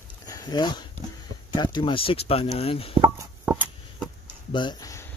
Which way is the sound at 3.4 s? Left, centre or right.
Centre.